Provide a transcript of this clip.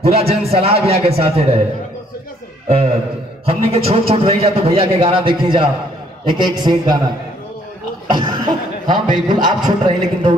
पूरा जन सलाह भैया के साथ ही रहे। हमनी के छोट छोट रही जा तो भैया के गाना देखी जा, एक एक से एक गाना। हाँ बिल्कुल, आप छोट रही लेकिन।